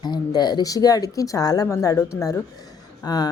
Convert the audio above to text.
And రిషిగాడికి చాలామంది అడుగుతున్నారు.